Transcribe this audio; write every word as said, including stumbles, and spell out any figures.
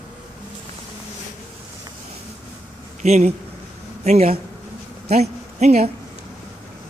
Vieni, venga, dai, venga.